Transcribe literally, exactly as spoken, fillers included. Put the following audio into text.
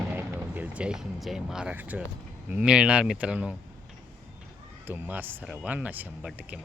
न्याय मिळवून देईल. जय हिंद, जय महाराष्ट्र. मिळणार मित्रांनो, तुम्हा सर्वांना शंभर टक्के.